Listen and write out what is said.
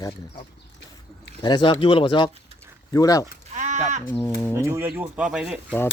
ครับ แต่ได้ซอกอยู่แล้วบ่ซอกอยู่แล้ว ครับ อยู่อยู่ต่อไปนี่ ต่อ